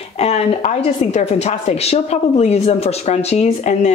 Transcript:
And I just think they're fantastic. She'll probably use them for scrunchies, and